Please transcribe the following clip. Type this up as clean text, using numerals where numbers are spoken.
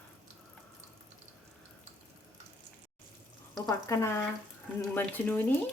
ఓ పక్కన మంచి నూనె.